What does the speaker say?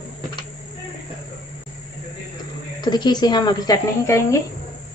तो देखिए इसे हम अभी कट नहीं करेंगे।